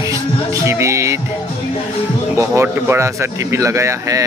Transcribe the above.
TV, बहुत बड़ा सा टीवी लगाया है।